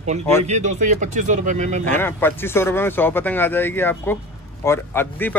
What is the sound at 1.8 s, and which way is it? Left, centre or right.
A man's voice, centre.